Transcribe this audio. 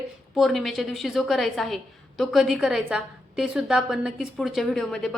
पौर्णिमेच्या दिवशी जो करायचा आहे तो कधी करायचा ते सुद्धा आपण नक्कीच पुढच्या व्हिडिओमध्ये.